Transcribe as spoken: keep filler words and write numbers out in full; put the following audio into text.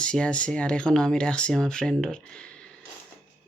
আছে, আর এখনও আমি রাখছি আমার ফ্রেন্ডর।